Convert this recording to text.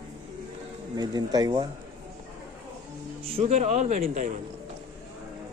Made in Taiwan. Sugar all made in Taiwan.